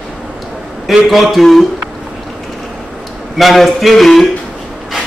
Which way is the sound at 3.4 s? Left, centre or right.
Centre.